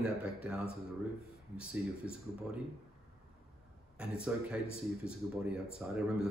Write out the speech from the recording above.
That back down to the roof, you see your physical body, and it's okay to see your physical body outside. I remember the